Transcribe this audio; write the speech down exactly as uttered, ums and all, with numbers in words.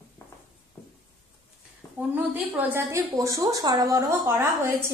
উন্নতি প্রজাতির পশু সরবরাহ করা হয়েছে।